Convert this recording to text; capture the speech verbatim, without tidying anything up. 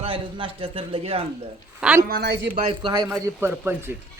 राहिलं नाश्त्या तर लगेच आणलं. आण- म्हणायची बायको आहे माझी परपंचिक.